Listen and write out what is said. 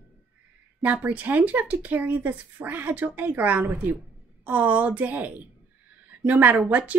Now pretend you have to carry this fragile egg around with you all day. No matter what you